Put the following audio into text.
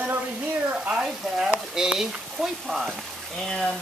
And over here I have a koi pond, and